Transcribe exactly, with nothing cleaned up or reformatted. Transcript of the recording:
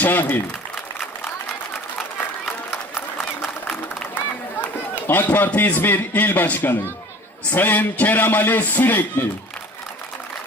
Şahin. AK Parti İzmir İl Başkanı Sayın Kerem Ali Sürekli.